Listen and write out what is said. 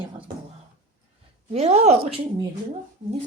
Невозможно. Вязала очень медленно, не.